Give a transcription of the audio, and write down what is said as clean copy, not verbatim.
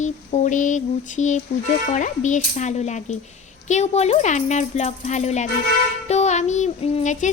করে গুছিয়ে পুজো করা বেশ ভালো লাগে। কেউ বলো রান্নার ব্লগ ভালো লাগে। তো আমি।